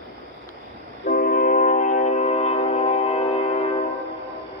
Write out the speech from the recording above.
(no speech)